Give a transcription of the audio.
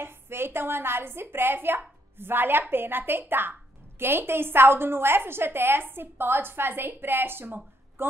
Feita uma análise prévia, vale a pena tentar. Quem tem saldo no FGTS pode fazer empréstimo.